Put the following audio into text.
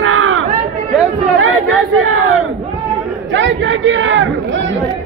Jai KCR, Jai KTR.